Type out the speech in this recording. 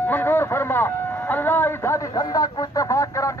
منظور فرما۔ اللہ، ایں ساݙی سنگت کوں اتفاق کرݨ دی